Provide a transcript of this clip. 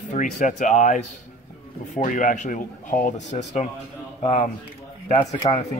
Three sets of eyes before you actually haul the system. That's the kind of thing.